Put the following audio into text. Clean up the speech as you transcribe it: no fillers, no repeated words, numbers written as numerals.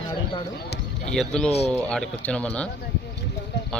ఈ ఎద్దులు ఆడికి వచ్చినామన్న.